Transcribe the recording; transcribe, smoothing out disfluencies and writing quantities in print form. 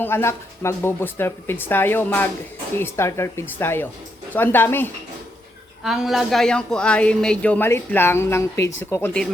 Anak, magbo-booster feeds tayo, mag-starter feeds tayo. So ang dami. Ang lagayan ko ay medyo maliit lang ng feeds ko. Kunti.